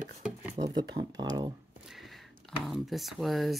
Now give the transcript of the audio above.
Love the pump bottle. This was